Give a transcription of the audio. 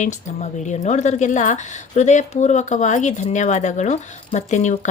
ನಮ್ಮ ವಿಡಿಯೋ ನೋಡಿದವ್ರಿಗೆಲ್ಲ ಹೃದಯಪೂರ್ವಕವಾಗಿ ಧನ್ಯವಾದಗಳು. ಮತ್ತು ನೀವು.